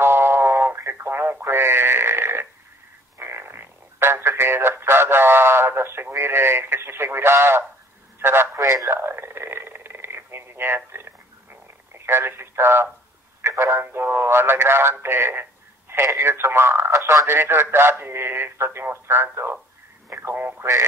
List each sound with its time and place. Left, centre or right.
0.0 s radio: right
3.2 s a man's voice: right
8.5 s speech: right
8.9 s radio: right
13.4 s a sound: right
13.7 s a man's voice: right